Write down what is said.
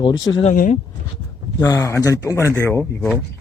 어딨어, 세상에? 야, 완전히 뿅 가는데요, 이거.